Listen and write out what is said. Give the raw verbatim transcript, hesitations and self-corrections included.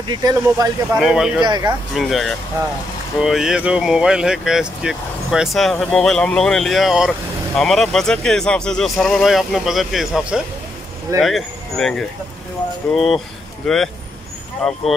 Detail mobile के बारे में मिल जाएगा। मिल जाएगा। हाँ। तो ये जो मोबाइल है कैस कैसा है मोबाइल हम लोगों ने लिया और हमारा बजट के हिसाब से, जो सरवर भाई अपने बजट के हिसाब से लेंगे। लेंगे। तो जो है आपको।